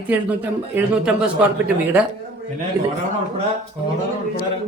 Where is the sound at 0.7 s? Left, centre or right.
Centre.